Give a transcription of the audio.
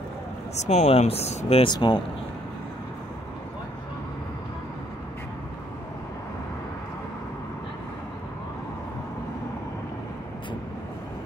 Small M's, very small.